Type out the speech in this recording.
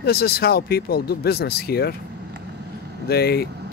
This is how people do business here. They